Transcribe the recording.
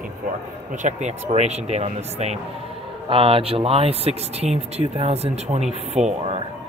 Let me check the expiration date on this thing. July 16th, 2024.